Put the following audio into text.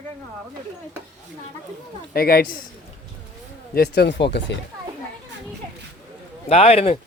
Hey guys, just ഒന്ന് focus ചെയ്യാം. ഇതാ വരുന്നു.